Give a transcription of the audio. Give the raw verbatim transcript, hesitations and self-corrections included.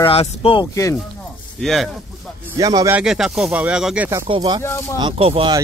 Spoken. Yeah. Yeah, man, we are get a cover. We are gonna get a cover, yeah, man. And cover.